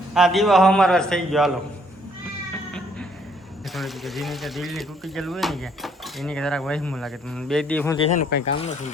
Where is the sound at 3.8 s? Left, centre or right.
Centre.